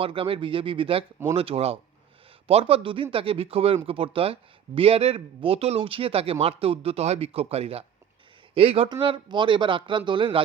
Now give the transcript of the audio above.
কুমারগ্রামের BJP বিধায়ক মনোজ ওরাও। পরপর দুদিন তাকে বিক্ষোভের মুখে পড়তে হয়। বিয়ারের বোতল উঁচিয়ে তাকে মারতে উদ্যত হয় বিক্ষোভকারীরা। এই ঘটনার পর এবার আক্রান্ত হলেন।